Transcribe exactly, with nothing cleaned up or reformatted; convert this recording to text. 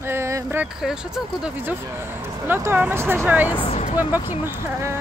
Brak szacunku do widzów, no to myślę, że jest w głębokim